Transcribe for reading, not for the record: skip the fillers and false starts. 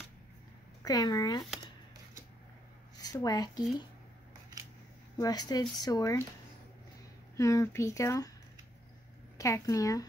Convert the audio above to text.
Cramorant, Thwackey, Rusted Sword, Morpeko, Cacnea.